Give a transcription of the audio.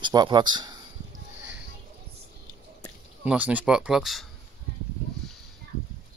Spark plugs. Nice new spark plugs.